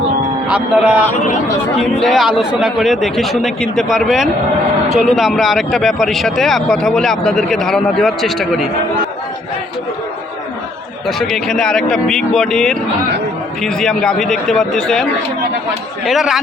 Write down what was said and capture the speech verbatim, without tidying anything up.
আপনারা কিনলে আলোচনা করে দেখে শুনে কিনতে পারবেন। চলুন, আমরা আরেকটা ব্যাপারীর সাথে কথা বলে আপনাদেরকে ধারণা দেওয়ার চেষ্টা করি। দর্শক, এখানে আরেকটা বিগ বডির ফ্রিজিয়ান গাভী দেখতে পাচ্ছেন। এটা।